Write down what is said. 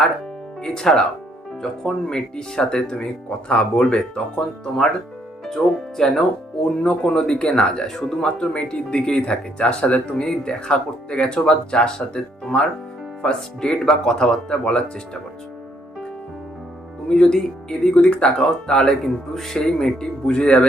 আর এছাড়াও যখন মেয়েটির সাথে তুমি কথা বলবে তখন তোমার চোখ যেন অন্য কোনো দিকে না যায়, শুধুমাত্র মেয়েটির দিকেই থাকে, যার সাথে তুমি দেখা করতে গেছো বা যার সাথে তোমার ফার্স্ট ডেট বা কথাবার্তা বলার চেষ্টা করছো। তুমি যদি এদিক ওদিক তাকাও তাহলে কিন্তু সেই মেয়েটি বুঝে যাবে।